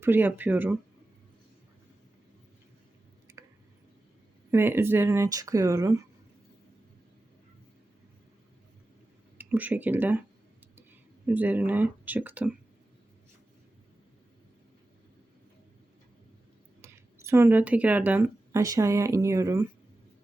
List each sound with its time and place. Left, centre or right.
0.0 s speech: centre
4.5 s speech: centre
9.4 s speech: centre
11.3 s speech: centre
16.8 s speech: centre